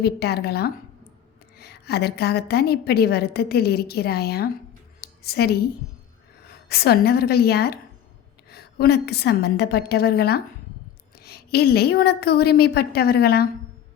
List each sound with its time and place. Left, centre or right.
0.0 s a woman's voice: left
4.9 s a sound: left
6.7 s a woman's voice: left